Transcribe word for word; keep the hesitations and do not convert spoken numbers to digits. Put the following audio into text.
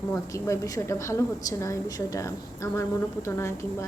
কিংবা এই বিষয়টা ভালো হচ্ছে না, এই বিষয়টা আমার মনোপুত না, কিংবা।